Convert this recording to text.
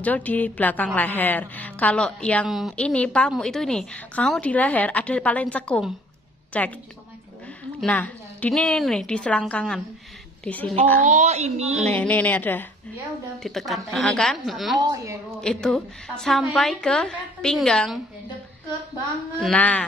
Di belakang leher. Kalau yang ini pamu itu ini, kamu di leher ada paling cekung. Cek. Nah, di ini nih di selangkangan. Di sini. Oh, ini. Nih ada. Ditekan. Nah, kan? Oh, iya. Itu sampai ke pinggang. Deket banget. Nah,